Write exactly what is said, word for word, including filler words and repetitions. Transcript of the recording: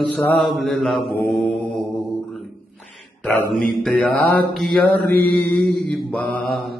Incansable labor. Transmite aquí arriba.